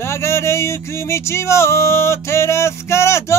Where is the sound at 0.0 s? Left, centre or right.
Left.